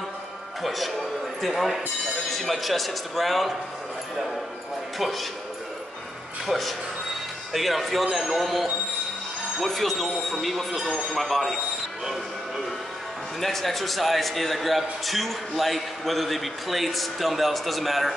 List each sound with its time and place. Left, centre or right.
0.6 s a man's voice: centre
4.9 s a man's voice: centre
6.4 s a man's voice: centre
13.4 s a man's voice: centre